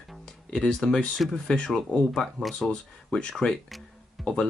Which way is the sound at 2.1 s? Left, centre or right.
Centre.